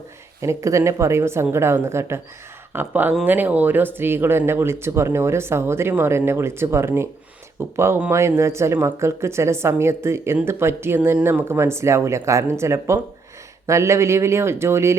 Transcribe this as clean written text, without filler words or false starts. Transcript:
എനിക്ക് തന്നെ പറയുമ്പോൾ സങ്കടമാകുന്നു കേട്ടോ. അപ്പോൾ അങ്ങനെ ഓരോ സ്ത്രീകളും എന്നെ വിളിച്ച് പറഞ്ഞ്, ഓരോ സഹോദരിമാരും എന്നെ വിളിച്ച് പറഞ്ഞ്, ഉപ്പ ഉമ്മ എന്ന് വെച്ചാൽ മക്കൾക്ക് ചില സമയത്ത് എന്ത് പറ്റിയെന്ന് തന്നെ നമുക്ക് മനസ്സിലാവില്ല. കാരണം ചിലപ്പോൾ നല്ല വലിയ വലിയ ജോലിയിൽ.